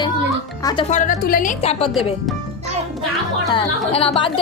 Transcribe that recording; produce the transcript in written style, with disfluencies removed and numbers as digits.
আচ্ছা, ফটোটা তুলে নিক, তারপর দেবে। হ্যাঁ, না বাদ।